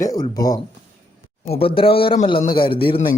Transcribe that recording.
ഉത്ഭവം. ഉപദ്രവകരമല്ലെന്ന് കരുതിയിരുന്നെങ്കിലും.